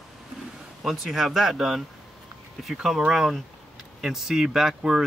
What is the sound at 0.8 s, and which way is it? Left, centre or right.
Speech, centre.